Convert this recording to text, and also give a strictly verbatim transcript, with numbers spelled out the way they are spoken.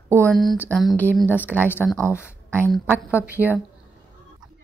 und, ähm, geben das gleich dann auf ein Backpapier.